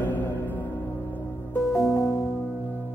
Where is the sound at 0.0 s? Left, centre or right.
Left.